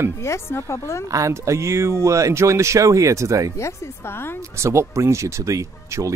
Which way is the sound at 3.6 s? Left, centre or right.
Left.